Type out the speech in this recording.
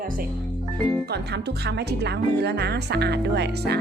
เสร็จ ก่อนทำทุกครั้งแม่ทิพย์ล้างมือแล้วนะ สะอาดด้วยสะอาด